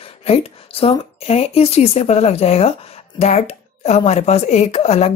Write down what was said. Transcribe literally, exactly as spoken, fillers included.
Right. सो हम इस चीज़ से पता लग जाएगा दैट हमारे पास एक अलग।